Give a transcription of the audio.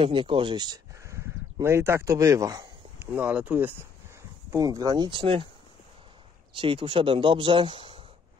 W niekorzyść. No i tak to bywa. No ale tu jest punkt graniczny, czyli tu szedłem dobrze.